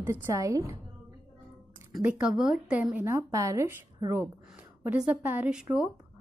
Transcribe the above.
The child, they covered them in a parish robe. What is a parish robe?